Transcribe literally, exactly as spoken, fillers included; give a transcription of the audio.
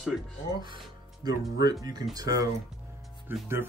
Six. Off the rip, you can tell the difference.